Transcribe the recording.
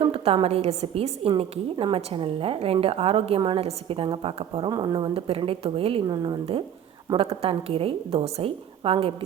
Welcome to Thamarai recipes. இன்றைக்கி நம்ம சேனலில் ரெண்டு ஆரோக்கியமான ரெசிபி தாங்க பார்க்க போகிறோம். ஒன்று வந்து பிரண்டை துவையல், இன்னொன்று வந்து முடக்கத்தான் கீரை தோசை. வாங்க எப்படி